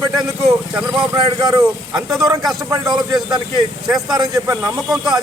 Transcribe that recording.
పెట్టేందుకు చంద్రబాబు నాయుడు గారు అంత దూరం కష్టపడి డెవలప్ చేసేదానికి చేస్తారని చెప్పే నమ్మకంతో.